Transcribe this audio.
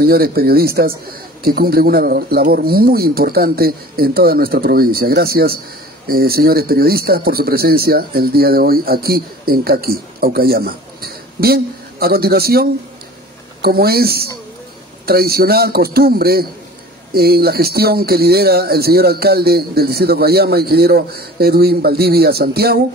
Señores periodistas que cumplen una labor muy importante en toda nuestra provincia. Gracias, señores periodistas, por su presencia el día de hoy aquí en Caqui, Aucallama. Bien, a continuación, como es tradicional costumbre en la gestión que lidera el señor alcalde del distrito de Aucallama, ingeniero Edwin Valdivia Santiago.